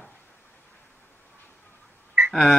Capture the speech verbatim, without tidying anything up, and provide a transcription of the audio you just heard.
À,